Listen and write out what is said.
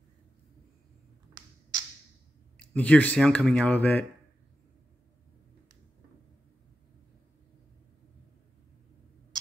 You hear sound coming out of it.